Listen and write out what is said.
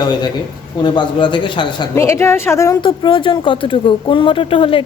হয়ে থাকে 4.75 ঘোড়া থেকে 7.5 ঘোড়া। এটা সাধারণত প্রয়োজন কতটুকু, কোন মোটরটা হলে?